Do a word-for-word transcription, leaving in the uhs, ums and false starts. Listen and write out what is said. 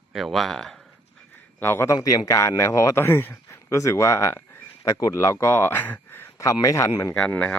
แต่ว่า เราก็ต้องเตรียมการนะ เพราะว่าตอนนี้รู้สึกว่าตะกรุดเราก็ ทำไม่ทันเหมือนกันนะครับ